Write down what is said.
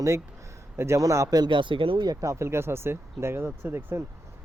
অনেক, যেমন আপেল গাছ, এখানে ওই একটা আপেল গাছ আছে দেখা যাচ্ছে, দেখছেন।